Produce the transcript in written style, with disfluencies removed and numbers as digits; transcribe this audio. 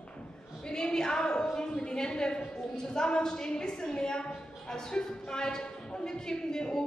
Wir nehmen die Arme oben mit den Händen oben zusammen, stehen ein bisschen mehr als hüftbreit und wir kippen den